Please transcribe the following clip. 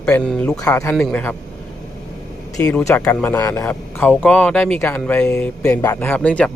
เป็นลูกค้าท่านหนึ่งนะครับ ที่รู้จักกันมานานนะครับ เขาก็ได้มีการไปเปลี่ยนแบตนะครับ เนื่องจาก